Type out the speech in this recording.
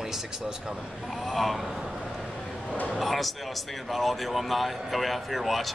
26 lows coming? Honestly, I was thinking about all the alumni that we have here watching.